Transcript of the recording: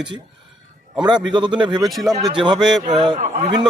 আমরা বিগত দিনে ভেবেছিলাম যে যেভাবে বিভিন্ন